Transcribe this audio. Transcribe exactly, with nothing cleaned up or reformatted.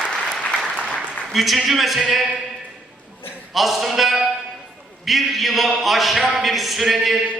Üçüncü mesele, aslında bir yılı aşan bir süredir.